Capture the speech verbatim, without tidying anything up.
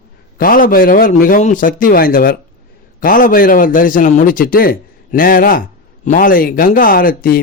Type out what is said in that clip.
காலபைரவர் மிகவும் சக்தி வாய்ந்தவர். காலபைரவர் தரிசனம் முடிச்சிட்டு நேராக மாலை கங்கா ஆரத்தி.